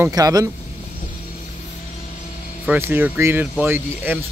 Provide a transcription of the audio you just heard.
Front cabin. Firstly, you're greeted by the M.